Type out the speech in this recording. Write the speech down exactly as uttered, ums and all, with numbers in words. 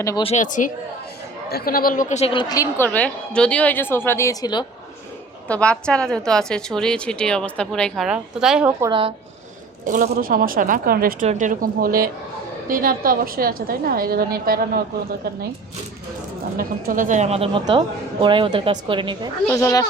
এখানে বসে আছি। এখন আবার লোকে সেগুলো ক্লিন করবে, যদিও এই যে সোফা দিয়েছিল, তো বাচ্চারা যেহেতু আছে ছড়িয়ে ছিটিয়ে অবস্থা পুরাই খারাপ। তো যাই হোক, ওরা এগুলো কোনো সমস্যা না, কারণ রেস্টুরেন্ট এরকম হলে ক্লিনার তো অবশ্যই আছে, তাই না? এগুলো নিয়ে প্যারানোর কোনো দরকার নেই। আমরা এখন চলে যাই আমাদের মতো, ওরাই ওদের কাজ করে নিবে। তো চলে।